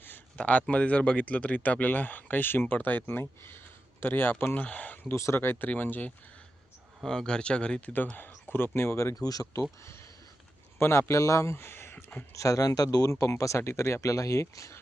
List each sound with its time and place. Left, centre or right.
0.3 s speech: centre
5.1 s speech: left
7.0 s speech: centre
7.9 s speech: left
9.1 s speech: left
10.8 s speech: left
11.5 s a sound: left
12.3 s speech: left